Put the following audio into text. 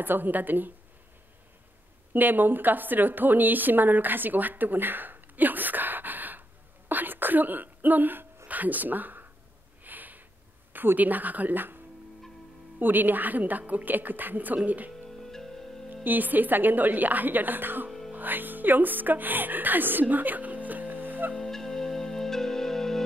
가져온다더니 내 몸값으로 돈 20만 원을 가지고 왔더구나. 영수가, 아니 그럼 넌. 단심아, 부디 나가걸랑 우리네 아름답고 깨끗한 정리를 이 세상에 널리 알려나다오. 영수가, 단심아.